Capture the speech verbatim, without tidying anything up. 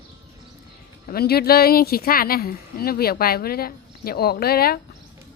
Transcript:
มันหยุดเลยยังขี้ข้านนะฮะมันเบียกไปบ่ได้แล้วอย่าออกเลยแล้ว